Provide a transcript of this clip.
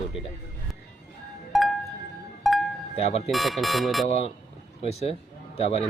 এটা। তাই আবার 3 সেকেন্ড সময় দেওয়া হয়েছে। তা আবার।